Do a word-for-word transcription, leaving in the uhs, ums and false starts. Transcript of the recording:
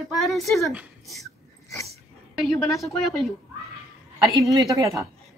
Paper scissor. You बना सको या फिर यू। अरे इब नहीं तो क्या था।